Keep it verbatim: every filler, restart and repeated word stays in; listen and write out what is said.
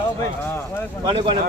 કોને કોને?